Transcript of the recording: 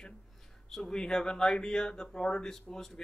So we have an idea the product disposed.